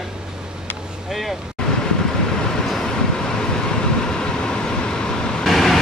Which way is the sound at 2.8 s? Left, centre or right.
Centre.